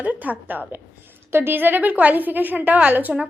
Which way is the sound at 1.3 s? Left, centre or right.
Right.